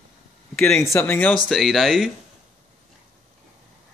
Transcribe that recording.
Getting something else to eat, are you?